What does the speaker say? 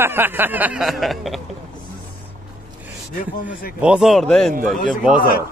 Dehqonmas ekan. Bozorda endi aka, bozor.